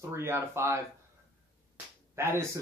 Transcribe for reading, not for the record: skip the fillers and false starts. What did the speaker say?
3 out of 5. That is